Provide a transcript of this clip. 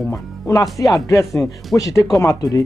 Woman. Una see her dressing wey she take come out today.